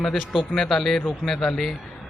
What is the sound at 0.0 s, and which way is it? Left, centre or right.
A man's voice, centre.